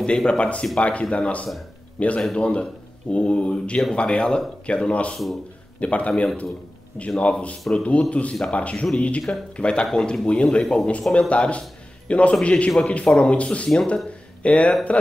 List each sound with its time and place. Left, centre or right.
0.0 s a man's voice: centre